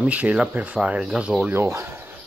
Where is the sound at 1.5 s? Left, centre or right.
Right.